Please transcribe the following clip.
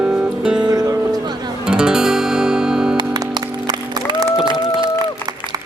감사합니다.